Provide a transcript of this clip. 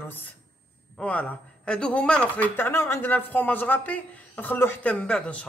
Voilà، هادو هما الآخرين تاعنا. وعندنا ال fromage râpé نخلوه حتى من بعد ان شاء.